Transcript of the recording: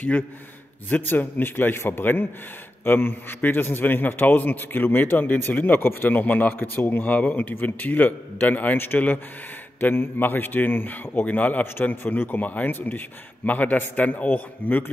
Ventilsitze nicht gleich verbrennen. Spätestens wenn ich nach 1000 Kilometern den Zylinderkopf dann nochmal nachgezogen habe und die Ventile dann einstelle, dann mache ich den Originalabstand von 0,1 und ich mache das dann auch möglichst.